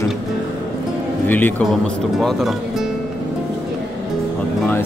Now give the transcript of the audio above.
Великого мастурбатора. Одна из